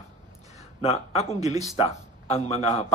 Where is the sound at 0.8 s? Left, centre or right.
Left.